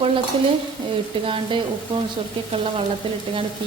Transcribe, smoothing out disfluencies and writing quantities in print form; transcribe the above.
വെള്ളത്തിൽ ഇട്ടുകാണ്ട് ഉപ്പും സുർക്കയൊക്കെ ഉള്ള വെള്ളത്തിൽ ഇട്ടുകാണ്ട്.